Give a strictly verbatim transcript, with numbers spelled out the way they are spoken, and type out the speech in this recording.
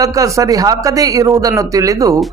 ಸರಿ ಹಾಕದೇ ಇರುವುದನ್ನು ತಿಳಿದು.